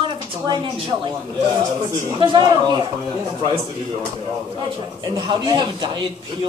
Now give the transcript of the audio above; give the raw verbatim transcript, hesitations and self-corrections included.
If it's Glen and chili. Yeah, honestly, Because I don't care. The price to do the only thing. That's right. And how do you have Diet Peel?